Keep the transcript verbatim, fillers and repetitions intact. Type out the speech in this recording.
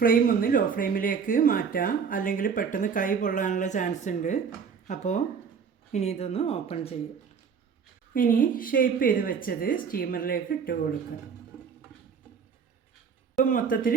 Flame ഒന്ന് law ഫ്ലെയിമിലേക്ക് മാറ്റാം, അല്ലെങ്കിൽ പെട്ടെന്ന് കൈ പൊള്ളാനുള്ള ചാൻസ് ഉണ്ട്. അപ്പോൾ ഇനി ഇതൊന്ന് ഓപ്പൺ ചെയ്യും. ഇനി ഷേപ്പ് ചെയ്ത് വെച്ചത് സ്റ്റീമറിലേക്ക് ഇട്ട് കൊടുക്കുക. ഇപ്പോൾ മൊത്തത്തിൽ.